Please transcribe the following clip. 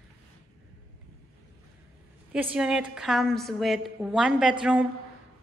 This unit comes with one bedroom.